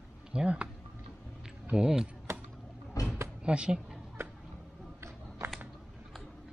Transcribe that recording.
呀，哦，放心。